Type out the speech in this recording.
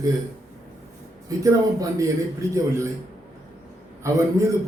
விக்கிரம பாண்டியனை பிடிக்கவில்லை. அவன் மீது.